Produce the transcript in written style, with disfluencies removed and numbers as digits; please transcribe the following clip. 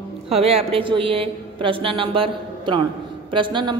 હવે આપણે જોઈએ પ્રશ્ન નંબર 3. પ્રશ્ન નંબર